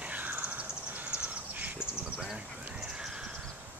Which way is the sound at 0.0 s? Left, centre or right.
Right.